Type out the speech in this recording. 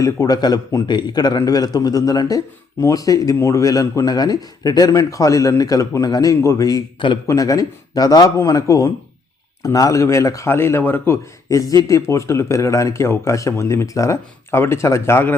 కూడా కలుపుకుంటే ఇక్కడ 2900 అంటే మోస్ట్లీ ఇది 3000 అనుకున్నా కానీ, రిటైర్మెంట్ ఖాళీలన్నీ కలుపుకున్నా కానీ, ఇంకో 1000 కలుపుకున్నా కానీ దాదాపు మనకు 4000 ఖాళీల వరకు ఎస్జిటి పోస్టులు పెరగడానికి అవకాశం ఉంది మిత్రులారా. కాబట్టి చాలా జాగ్రత్త.